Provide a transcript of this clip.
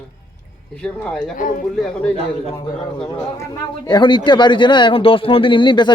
হিসেব নাই, এখন বললে এখনই নিয়ে যাবে। এখন ইটটা বাড়িছে না, এখন 10-15 দিন এমনি বেচা।